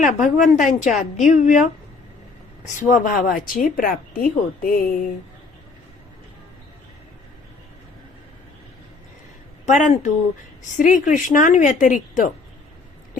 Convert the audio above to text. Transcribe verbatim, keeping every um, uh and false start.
भगवंतांच्या दिव्य स्वभावाची प्राप्ती होते. परंतु श्रीकृष्णांव्यतिरिक्त.